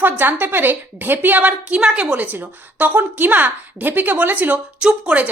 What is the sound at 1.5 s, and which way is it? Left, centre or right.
A woman's voice, centre.